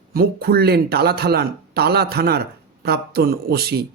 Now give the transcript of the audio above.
মুখ খুললেন টালা থানার প্রাক্তন ওসি।